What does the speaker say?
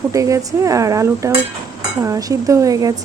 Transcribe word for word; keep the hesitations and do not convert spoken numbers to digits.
ফুটে গেছে আর আলুটাও সিদ্ধ হয়ে গেছে।